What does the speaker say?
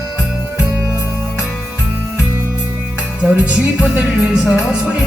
자, 우리 주위 분들을 위해서 소리.